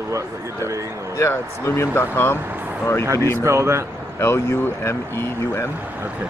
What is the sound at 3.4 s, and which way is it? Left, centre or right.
Speech, right.